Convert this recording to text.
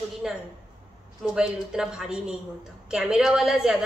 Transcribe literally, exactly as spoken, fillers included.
थोड़ी ना है, मोबाइल उतना भारी नहीं होता, कैमरा वाला ज़्यादा।